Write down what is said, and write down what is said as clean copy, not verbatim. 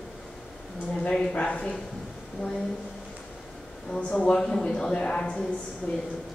in a very graphic way. Also working with other artists with